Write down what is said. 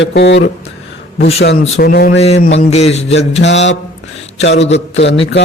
Chakor, Bhushan Sonawane, Mangesh Jagzap, Charudatta.